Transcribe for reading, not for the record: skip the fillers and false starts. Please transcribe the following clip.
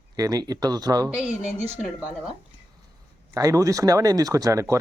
ఏంది ఇట్లా చూస్తున్నావు? అంటే ఇది నేను తీసుకున్నాడు బాలేవా? అవి నువ్వు తీసుకున్నావా, నేను తీసుకొచ్చినా?